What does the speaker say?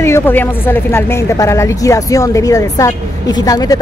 Pedido podríamos hacerle finalmente para la liquidación debida del SAT y finalmente.